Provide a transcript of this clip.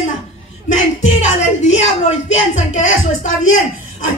Mentira del diablo, y piensan que eso está bien.